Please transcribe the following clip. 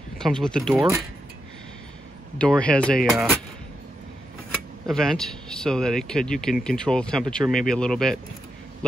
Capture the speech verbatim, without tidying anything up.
Comes with the door. Door has a uh, a vent so that it could you can control temperature maybe a little bit.